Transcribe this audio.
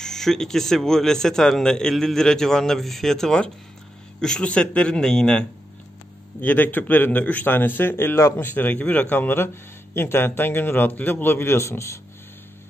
Şu ikisi böyle set halinde 50 lira civarında bir fiyatı var. Üçlü setlerin de yine yedek tüplerinde 3 tanesi 50-60 lira gibi rakamlara internetten gönül rahatlığıyla bulabiliyorsunuz.